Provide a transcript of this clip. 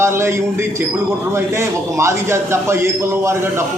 ఉండి చెప్పులు కుట్టడం అయితే ఒక మాది జాతి తప్ప ఏ కులం వారుగా డప్పు.